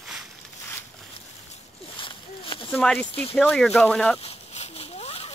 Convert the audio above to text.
That's a mighty steep hill you're going up.